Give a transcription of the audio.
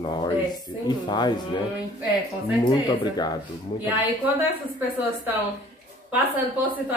Nós. E faz, né? É, com certeza. Muito obrigado. E aí, quando essas pessoas estão passando por situações